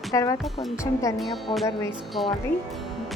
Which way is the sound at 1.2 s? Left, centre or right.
Centre.